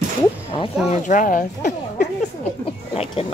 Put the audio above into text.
I can't drive. I cannot.